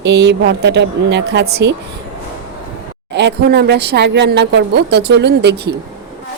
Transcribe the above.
এই ভর্তাটা খাচ্ছি। এখন আমরা শাক রান্না করব, তো চলুন দেখি।